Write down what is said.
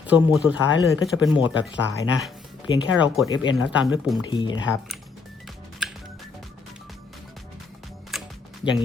ส่วนโหมดสุดท้ายเลยก็จะเป็นโหมดแบบสายนะ เพียงแค่เรากด FN แล้วตามด้วยปุ่ม T นะครับ อย่าง